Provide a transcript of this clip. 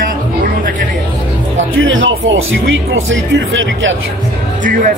Au long de la carrière. As-tu des enfants? Si oui, conseilles-tu de faire du catch? Do you have